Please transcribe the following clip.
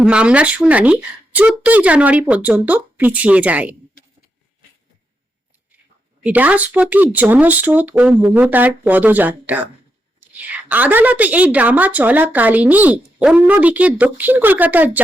মামলার শুনানি 14ই জানুয়ারি পর্যন্ত পিছিয়ে যায়। রাজপথে জনস্রোত ও মমতার পদযাত্রা। আদালতে এই ড্রামা চলাকালীনই অন্যদিকে দক্ষিণ কলকাতার